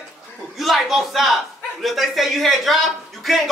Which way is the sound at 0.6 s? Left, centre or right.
Centre.